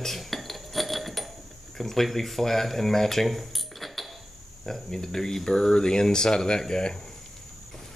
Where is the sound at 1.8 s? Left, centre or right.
Centre.